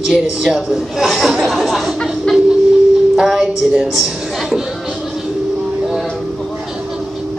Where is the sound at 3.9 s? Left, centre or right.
Centre.